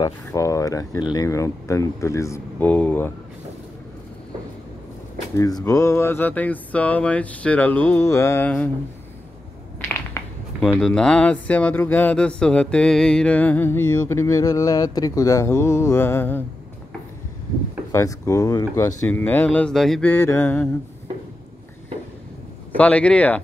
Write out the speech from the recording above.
Fora, que lembram tanto Lisboa. Lisboa já tem sol, mas cheira a lua. Quando nasce a madrugada sorrateira e o primeiro elétrico da rua faz coro com as chinelas da ribeira. Só alegria!